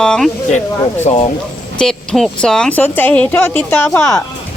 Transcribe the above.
762 762 สนใจให้โทรติดต่อพ่อ